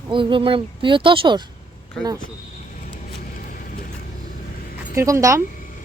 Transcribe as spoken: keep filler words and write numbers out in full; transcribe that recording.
ওইগুলো মানে প্রিয় তসর না? কিরকম দাম?